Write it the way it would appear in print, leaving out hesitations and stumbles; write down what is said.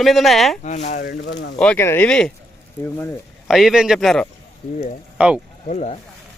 మీద ఉన్నాయా? రెండు పళ్ళు నాలుగు. ఓకేనా. ఇవి? ఇవి మనవి. ఇవేం చెప్పినారు? ఇవే. అవు. పొల్ల.